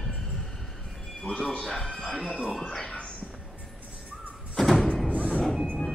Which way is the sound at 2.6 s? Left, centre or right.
Centre.